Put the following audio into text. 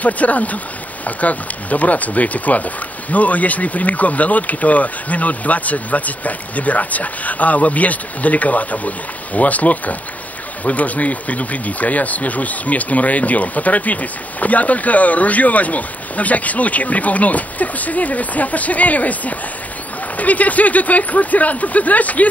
Квартирантам. А как добраться до этих кладов? Ну, если прямиком до лодки, то минут 20-25 добираться. А в объезд далековато будет. У вас лодка? Вы должны их предупредить, а я свяжусь с местным райотделом. Поторопитесь. Я только ружье возьму, на всякий случай, припугнуть. Ты пошевеливайся, пошевеливайся. Ведь я все это твоих квартирантов, ты знаешь,